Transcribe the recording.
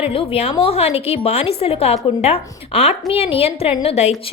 వ్యామోహానికి బానిసలు కాకుండా ఆత్మీయ నియంత్రణను.